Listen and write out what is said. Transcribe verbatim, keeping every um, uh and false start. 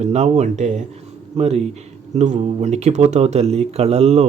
విన్నావు అంటే మరి నువ్వు వణికిపోతావు తల్లి. కళ్ళల్లో.